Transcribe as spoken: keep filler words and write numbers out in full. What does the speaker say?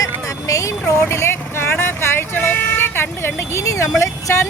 Main റോഡിലെ കാണാ കാഴ്ചകളൊക്കെ കണ്ട് കണ്ട് ഇനി നമ്മൾ.